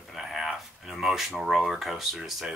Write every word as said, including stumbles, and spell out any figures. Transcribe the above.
And a half. An emotional roller coaster, to say